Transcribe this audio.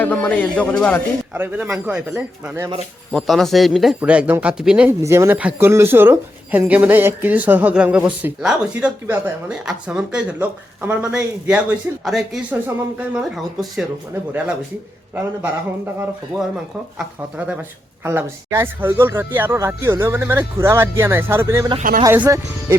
একদম মানে এনজয় কৰিব ৰাতি। আৰু এইপিনে মাংস আহি পেলাই মানে আমাৰ মটন আছে, এইপিনে পুৰা একদম কাটি পিনে নিজে মানে ভাগ কৰি লৈছো। আৰু সেনেকে মানে 1 কেজি 600 গ্ৰামকৈ পৰছি। লাভ হৈছে দিয়ক কিবা এটা, মানে 800 মানকৈ ধৰি লওক আমাৰ মানে দিয়া গৈছিল আৰু 1 কেজি 600 মানকৈ মানে ভাগত পৰছি আৰু মানে বঢ়িয়া লাভ হৈছে। প্ৰায় মানে 1200 মান টকা আৰু হ'ব। আৰু মাংস 800 টকাতে পাইছো, ভাল লাভ হৈছে। গাইছ, হৈ গ'ল ৰাতি। আৰু ৰাতি হ'লেও মানে ঘূৰা বাদ দিয়া নাই, চাৰিওপিনে মানে খানা খাই আছে। এই।